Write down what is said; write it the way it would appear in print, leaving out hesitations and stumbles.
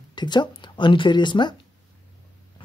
ठिक छ। अनि फेरि यसमा।